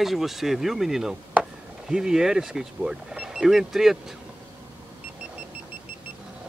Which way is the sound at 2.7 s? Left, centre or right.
Centre.